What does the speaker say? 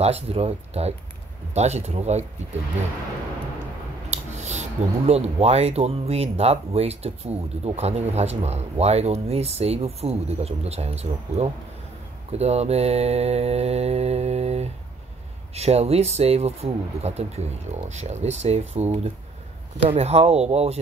not이 들어가 있기 때문에 뭐 물론 why don't we not waste food도 가능은 하지만 why don't we save food가 좀 더 자연스럽고요. 그 다음에 shall we save food 같은 표현이죠. Shall we save food? 그 다음에 how about.